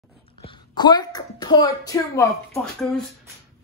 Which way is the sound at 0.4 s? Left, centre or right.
Centre.